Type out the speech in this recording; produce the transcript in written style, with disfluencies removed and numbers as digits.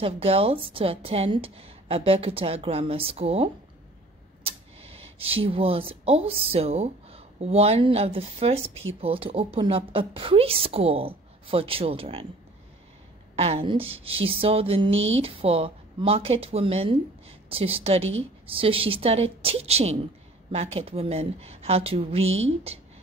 Of girls to attend Abeokuta Grammar School. She was also one of the first people to open up a preschool for children. And she saw the need for market women to study, so she started teaching market women how to read.